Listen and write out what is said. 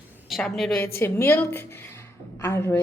সামনে রয়েছে মিল্ক আর।